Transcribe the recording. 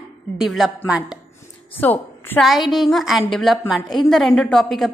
Development. So training and development இந்த ரெண்டு டாப்பிக்கை.